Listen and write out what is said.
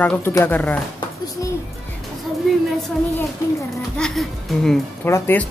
राघव तू क्या कर रहा है? कुछ नहीं, बस अभी मैं सोने की एक्टिंग कर रहा था। थोड़ा तेज।